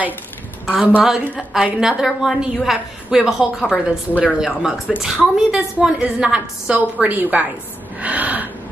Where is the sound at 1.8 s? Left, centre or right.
Centre.